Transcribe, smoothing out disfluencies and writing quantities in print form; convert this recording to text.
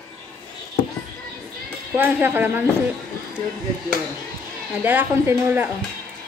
Kuan siya kalamansi. Pure, pure, pure. Nadala akong tinula oh.